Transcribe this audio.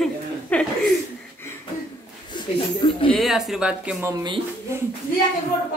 ए आशीर्वाद के मम्मी। लिया के रोड।